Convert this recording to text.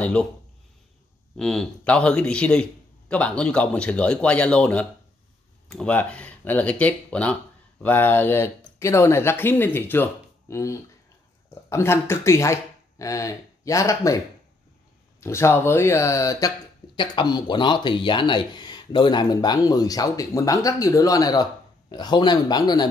Này luôn. Ừ, to hơn cái đĩa CD. Các bạn có nhu cầu mình sẽ gửi qua Zalo nữa. Và đây là cái chép của nó. Và cái đôi này rất hiếm trên thị trường. Ừ, âm thanh cực kỳ hay, giá rất mềm so với chất âm của nó thì giá này, đôi này mình bán 16 triệu. Mình bán rất nhiều đôi loa này rồi. Hôm nay mình bán đôi này.